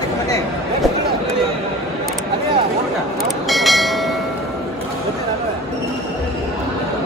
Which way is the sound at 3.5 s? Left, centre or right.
Centre.